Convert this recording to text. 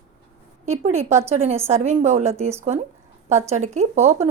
ఇప్పుడు ఈ పచ్చడిని సర్వింగ్ బౌల్లో తీసుకొని పచ్చడికి పోపును.